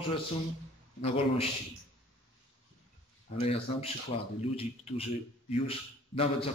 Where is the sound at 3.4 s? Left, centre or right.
Centre.